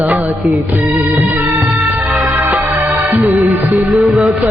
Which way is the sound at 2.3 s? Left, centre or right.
Right.